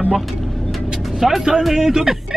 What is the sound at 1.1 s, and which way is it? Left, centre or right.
A man's voice, centre.